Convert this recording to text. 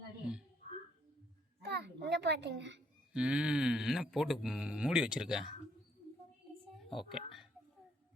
இங்க பாத்தீங்க. என்ன போட்டு மூடி வச்சிருக்க? ஓகே.